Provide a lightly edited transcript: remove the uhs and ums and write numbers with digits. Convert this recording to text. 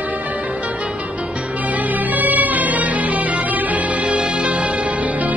(no speech)